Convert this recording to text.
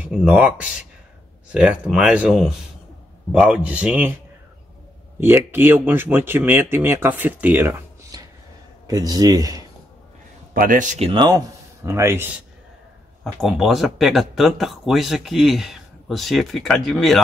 Inox, certo? Mais um baldezinho. E aqui alguns mantimentos em minha cafeteira. Quer dizer, parece que não, mas a Kombosa pega tanta coisa que você fica admirado.